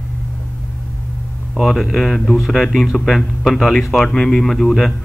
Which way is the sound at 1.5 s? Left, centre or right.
Centre.